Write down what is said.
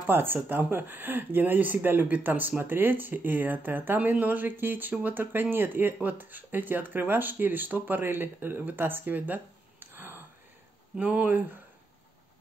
Копаться там. Геннадий всегда любит там смотреть, и это, там и ножики, и чего только нет. И вот эти открывашки или штопоры или вытаскивать, да? Ну,